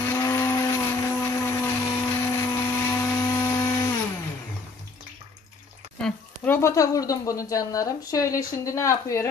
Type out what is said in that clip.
Robota vurdum bunu canlarım. Şöyle şimdi ne yapıyorum?